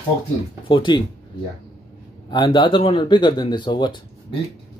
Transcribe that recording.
14. 14. Yeah. And the other one are bigger than this or what? Big.